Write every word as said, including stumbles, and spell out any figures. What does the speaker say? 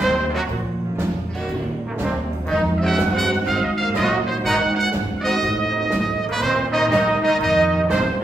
(no speech)